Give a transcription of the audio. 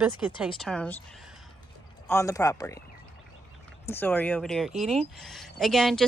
Biscuit takes turns on the property. Zorie over there eating. Again, just